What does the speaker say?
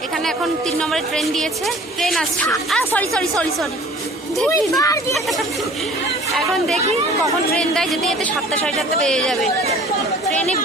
এখানে এখন 3 নম্বরে ট্রেন দিয়েছে, ট্রেন আসছে। Sorry sorry sorry sorry, এখন দেখি কখন ট্রেন দেয়, যেতে যেতে 7টা 7:30 বেজে যাবে ট্রেনে।